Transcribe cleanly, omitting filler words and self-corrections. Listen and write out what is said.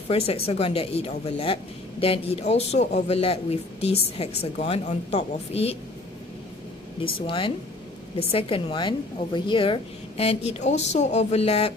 First hexagon that it overlap, then it also overlap with this hexagon on top of it, this one, the second one over here, and it also overlap.